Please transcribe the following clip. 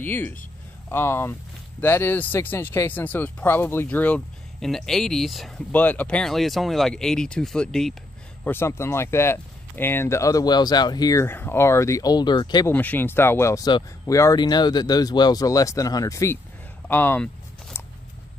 Use. That is 6-inch casing, so it's probably drilled in the 80s, but apparently it's only like 82 foot deep or something like that. And the other wells out here are the older cable machine style wells. So we already know that those wells are less than 100 feet.